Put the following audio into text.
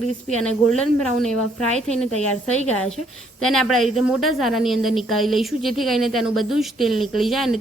Crispy અને golden brown એવા fry થઈને તૈયાર થઈ ગયા છે. તેને આપણે આ રીતે મોટા ઝારાની અંદર નીકાળી લઈશું, જેથી કરીને તેનું બધું જ તેલ નીકળી જાય અને